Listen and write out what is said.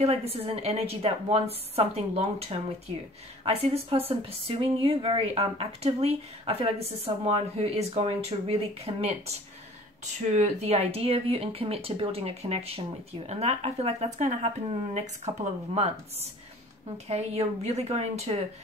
Feel like this is an energy that wants something long-term with you. I see this person pursuing you very actively. I feel like this is someone who is going to really commit to the idea of you and commit to building a connection with you. And that, I feel like that's going to happen in the next couple of months. Okay, you're really going to